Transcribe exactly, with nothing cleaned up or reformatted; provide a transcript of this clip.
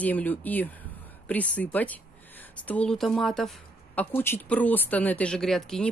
Землю и присыпать ствол у томатов. Окучить просто на этой же грядке. Не